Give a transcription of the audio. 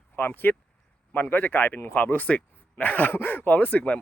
ความคิด มันก็จะกลายเป็นความรู้สึกนะครับ ความรู้สึกมัน